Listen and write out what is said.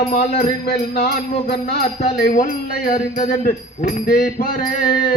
மலரின் மேல் நான் முகன் தலை ஒல்லை அறிந்ததென்று உந்தி பரே.